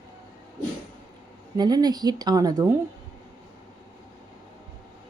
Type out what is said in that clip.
நல்லெண்ணெய் ஹீட் ஆனதும்.